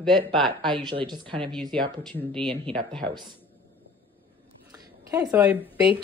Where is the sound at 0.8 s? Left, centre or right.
Centre.